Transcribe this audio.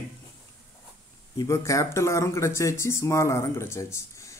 இப்போ கேபிட்டல் ஆரும் கிடைச்சாச்சு, ஸ்மால் ஆரும் கிடைச்சாச்சு.